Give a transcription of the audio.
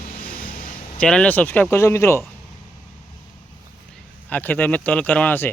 ચેનલને સબસ્ક્રાઈબ કરજો મિત્રો. આ ખેતરમાં તલ કરવાના છે.